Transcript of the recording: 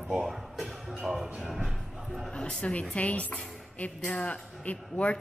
Bar all the time. So he tastes if worth.